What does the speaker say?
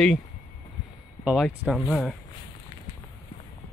See the lights down there.